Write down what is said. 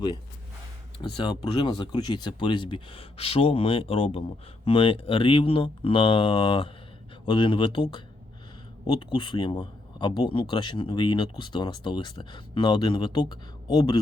Ця пружина закручується по різьбі. Що ми робимо? Ми рівно на один виток откусуємо. Або, ну, краще ви її не откусите, вона стовисте. На один виток.